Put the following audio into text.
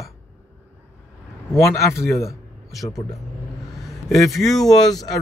One after the other. I should have put that. If you was a